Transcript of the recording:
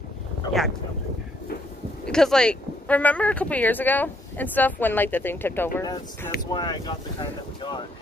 Yeah. Because, like, remember a couple years ago and stuff when, like, the thing tipped over? That's why I got the kind that we got.